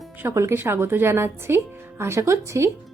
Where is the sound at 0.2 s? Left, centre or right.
Right.